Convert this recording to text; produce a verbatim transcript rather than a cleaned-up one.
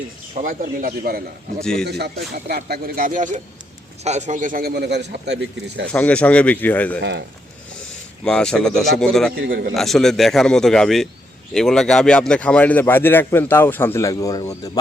সবাই তো আর মেলাতে পারে না। আবার প্রত্যেক জি, জি। সপ্তাহে সাতটা আটটা করে গাভী আসে, সা- সঙ্গে সঙ্গে মনে করে সপ্তাহে বিক্রি শেষ। সঙ্গে সঙ্গে বিক্রি হয়ে যায়। হ্যাঁ। মাশাআল্লাহ। দর্শক বন্ধুরা, বিক্রি করে ফেলা। আসলে দেখার মতো গাবি এগুলা। গাবি আপনি খামারে নিয়ে বাঁধি রাখবেন, তাও শান্তি লাগবে মনের মধ্যে।